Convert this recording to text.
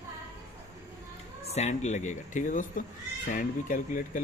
Sand लगेगा। ठीक है दोस्तों, सैंड भी कैलकुलेट कर।